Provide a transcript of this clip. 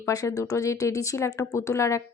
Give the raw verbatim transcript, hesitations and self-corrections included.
পাশে দুটো যে টেডি ছিল, একটা পুতুল আর একটা।